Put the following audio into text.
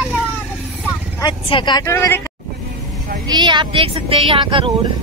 अच्छा कार्टून में देखा। ये आप देख सकते हैं यहाँ का रोड।